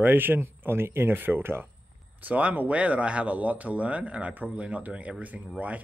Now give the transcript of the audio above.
On the inner filter. So I'm aware that I have a lot to learn and I'm probably not doing everything right.